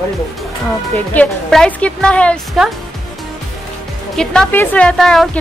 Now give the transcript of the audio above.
Okay, price कितना है इसका? कितना पीस रहता है और?